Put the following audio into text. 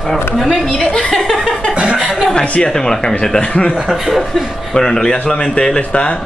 No me mire. Así hacemos las camisetas. Bueno, en realidad solamente él está.